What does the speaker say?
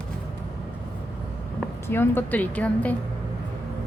귀여운 것들이 있긴 한데.